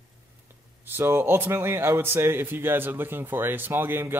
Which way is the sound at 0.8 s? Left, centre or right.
Right.